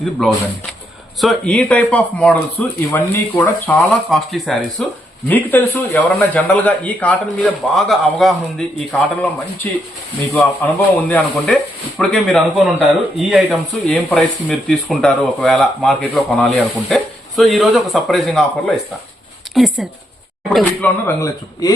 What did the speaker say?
ఇది బ్లౌజ్ అండి. సో ఈ type of models ఇవన్నీ కూడా చాలా కాస్ట్లీ శారీస్. మీకు తెలుసు, ఎవరన్నా జనరల్ గా ఈ కాటన్ మీద బాగా అవగాహన ఉంది, ఈ కాటన్ లో మంచి మీకు అనుభవం ఉంది అనుకుంటే ఇప్పటికే మీరు అనుకోని ఉంటారు ఈ ఐటమ్స్ ఏం ప్రైస్ కి మీరు తీసుకుంటారు ఒకవేళ మార్కెట్ లో కొనాలి అనుకుంటే. సో ఈ రోజు ఒక సర్ప్రైజింగ్ ఆఫర్ లో ఇస్తా. Yes sir. ఇప్పుడు వీటిలో ఉన్న రంగులు చూపు. ఏ.